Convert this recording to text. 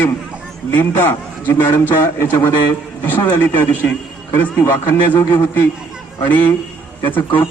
लीनता जी मॅडमच्या याच्यामध्ये दिसून आली त्या दिवशी, खरंच ती वाखाणण्याजोगी होती आणि त्याचं कौतुक.